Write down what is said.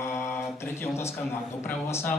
Tretia otázka na dopravu sa.